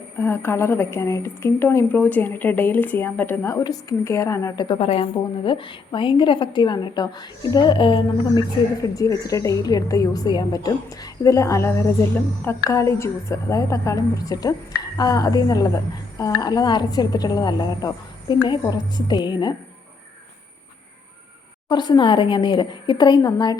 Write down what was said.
Colour വെക്കാനായിട്ട്, skin tone improve ചെയ്യാനായിട്ട് daily ചെയ്യാൻ പറ്റുന്ന ഒരു സ്കിൻ കെയറാണ് കേട്ടോ ഇപ്പോൾ പറയാൻ പോകുന്നത്. ഭയങ്കര എഫക്റ്റീവാണ് കേട്ടോ. ഇത് നമുക്ക് മിക്സ് ചെയ്ത് ഫ്രിഡ്ജിൽ വെച്ചിട്ട് ഡെയിലി എടുത്ത് യൂസ് ചെയ്യാൻ പറ്റും. ഇതിൽ അലോവേര ജെല്ലും തക്കാളി ജ്യൂസ്, അതായത് തക്കാളി മുറിച്ചിട്ട് അതിൽ നിന്നുള്ളത്, അല്ലാതെ അരച്ചെടുത്തിട്ടുള്ളതല്ല കേട്ടോ. പിന്നെ കുറച്ച് തേന്, കുറച്ച് നാരങ്ങ നീര്, ഇത്രയും നന്നായിട്ട്.